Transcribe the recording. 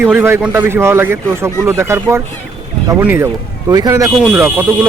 হরি ভাই কোনটা বেশি ভালো লাগে, তো সবগুলো দেখার পর তারপর নিয়ে যাব। তো এখানে দেখো বন্ধুরা কতগুলো।